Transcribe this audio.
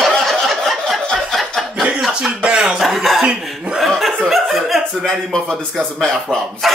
Niggas cheat down so we can keep them. So now these motherfuckers discussing math problems.